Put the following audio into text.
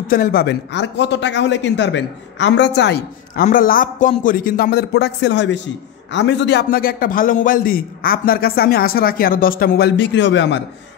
Channel পাবেন। আর কত টাকা হলে কিনতে পারবেন? আমরা চাই আমরা লাভ কম করি, কিন্তু আমাদের প্রোডাক্ট সেল হয় বেশি। আমি যদি আপনাকে একটা ভালো মোবাইল দিই, আপনার কাছে আমি আশা রাখি আরও 10টা মোবাইল বিক্রি হবে আমার।